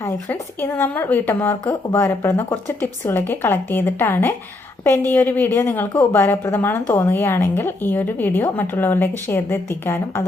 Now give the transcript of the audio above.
Hi friends, ഇന്ന് നമ്മൾ വീട്ടമ്മമാർക്ക് ഉപകാരപ്പെടുന്ന കുറച്ച് ടിപ്സുകളൊക്കെ കളക്ട് ചെയ്തിട്ടാണ്. അപ്പോൾ എന്റെ ഈ ഒരു വീഡിയോ നിങ്ങൾക്ക് ഉപകാരപ്രദമാണെന്ന് തോന്നുകയാണെങ്കിൽ ഈ ഒരു വീഡിയോ മറ്റുള്ളവരിലേക്ക് ഷെയർ ചെയ്ത് എത്തിക്കാനും.